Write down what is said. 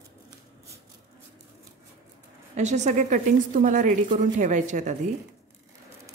असे सगळे कटिंग्स तुम्हाला रेडी करून ठेवायचे आहेत आधी.